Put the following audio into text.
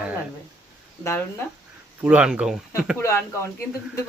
লাগবে, দারুণ না? পুরো আনকমন। পুরো আনকমন, কিন্তু কিন্তু।